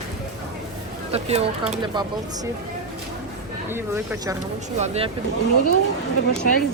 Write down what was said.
Тапіока для bubble tea. І велика черга. В общем, ладно, я піду. Noodle, вермишель.